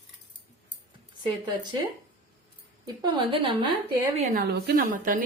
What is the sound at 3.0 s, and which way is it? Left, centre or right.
A woman's voice, centre.